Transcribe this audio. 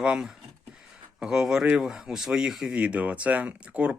Вам говорив у своїх відео. Це корпус.